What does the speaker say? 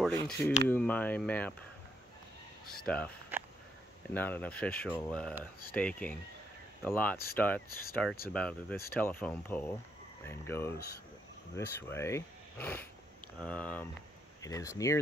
According to my map stuff, and not an official staking, the lot starts about at this telephone pole and goes this way. It is near